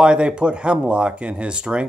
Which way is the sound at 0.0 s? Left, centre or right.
Right.